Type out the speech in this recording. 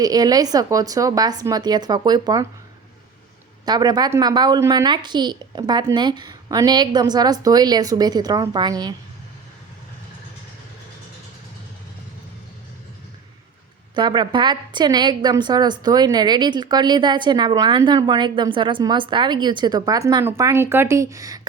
એ લઈ શકો છો, બાસમતી અથવા કોઈ પણ. તો આપણે ભાતમાં બાઉલમાં નાખી ભાતને અને એકદમ સરસ ધોઈ લેશું 2થી 3 પાણીએ. તો આપણા ભાત છે ને એકદમ સરસ ધોઈને રેડી કરી લીધા છે ને આપણું આંધણ પણ એકદમ સરસ મસ્ત આવી ગયું છે. તો ભાતમાંનું પાણી કાઢી.